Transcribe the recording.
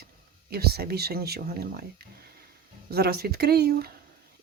І все, більше нічого немає. Зараз відкрию.